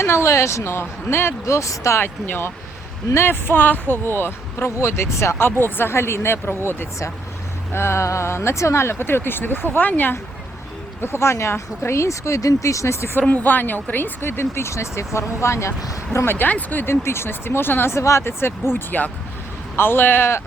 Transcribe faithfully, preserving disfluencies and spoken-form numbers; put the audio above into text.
Неналежно, недостатньо, не фахово проводиться або взагалі не проводиться е, національно-патріотичне виховання, виховання української ідентичності, формування української ідентичності, формування громадянської ідентичності, можна називати це будь-як. Але